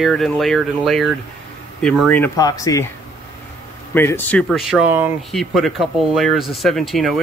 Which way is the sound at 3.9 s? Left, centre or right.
Centre.